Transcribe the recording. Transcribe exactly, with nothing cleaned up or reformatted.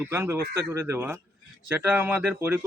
দোকান ব্যবস্থা করে দেওয়া, সেটা আমাদের পরিকল্পনা।